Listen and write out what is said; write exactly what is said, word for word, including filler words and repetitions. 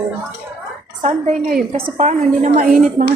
Sunday ngayon kasi paano hindi na mainit mga.